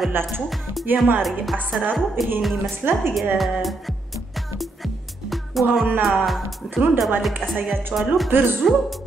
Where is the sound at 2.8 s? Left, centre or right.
Right.